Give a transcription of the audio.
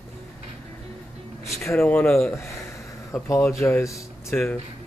I just kind of want to apologize to